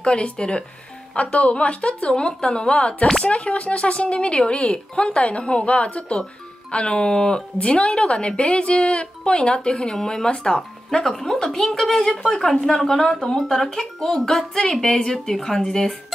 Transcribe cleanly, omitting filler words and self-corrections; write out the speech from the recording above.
っかりしてる。あと、まあ一つ思ったのは、雑誌の表紙の写真で見るより本体の方がちょっと地の色がね、ベージュっぽいなっていうふうに思いました。なんかもっとピンクベージュっぽい感じなのかなと思ったら、結構がっつりベージュっていう感じです。